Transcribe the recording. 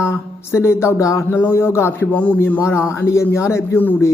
ဆေးလိပ်သောက်တာနှလုံးရောဂါဖြစ်ပွားမှုမြင့်မားတာအန္တရာယ်များတဲ့အပြုအမူတွေ။